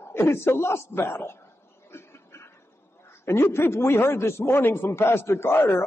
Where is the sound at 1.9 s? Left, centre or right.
Left.